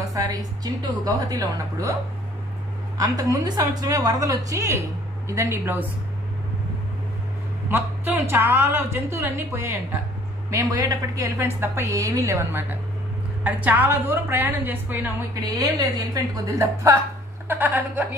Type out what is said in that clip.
ఒకసారి చింటూ గౌహతిలో ఉన్నప్పుడు అంతకు ముందు సంవత్సరమే వరదలు వచ్చి ఇదండి బ్లౌజ్ మొత్తం చాలా జంతువులన్నీ పోయాయంట. మేము పోయేటప్పటికి ఎలిఫెంట్స్ తప్ప ఏమీ లేవన్నమాట. అది చాలా దూరం ప్రయాణం చేసిపోయినాము, ఇక్కడ ఏం లేదు ఎలిఫెంట్ కొద్దిలు తప్ప అనుకొని.